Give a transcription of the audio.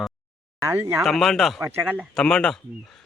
ഞാൻ തമ്പാണ്ടാ. ഒറ്റക്കല്ല. തമ്പാണ്ടാ.